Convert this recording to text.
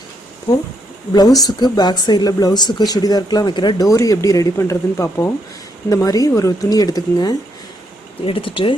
இப்போது ப்ளவுஸுக்கு பேக் சைடில் ப்ளவுஸுக்கு சுடிதாருக்கெலாம் வைக்கிற டோரி எப்படி ரெடி பண்ணுறதுன்னு பார்ப்போம். இந்த மாதிரி ஒரு துணி எடுத்துக்கோங்க. எடுத்துகிட்டு